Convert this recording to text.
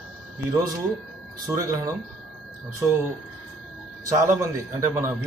ఈరోజు సూర్యగ్రహణం. సో చాలామంది అంటే మన